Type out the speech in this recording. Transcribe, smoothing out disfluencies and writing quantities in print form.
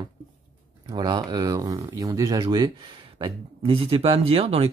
Voilà, y ont déjà joué. Bah, n'hésitez pas à me dire dans les